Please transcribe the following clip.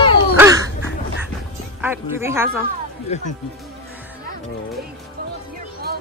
Judy has some.